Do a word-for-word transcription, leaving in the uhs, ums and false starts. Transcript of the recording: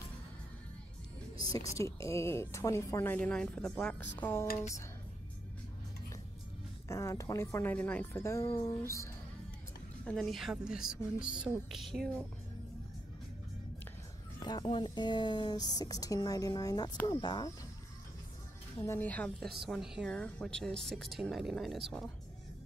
sixty-eight, twenty-four ninety-nine for the black skulls. Uh, twenty-four ninety-nine for those. And then you have this one, so cute. That one is sixteen ninety-nine. That's not bad. And then you have this one here, which is sixteen ninety-nine as well.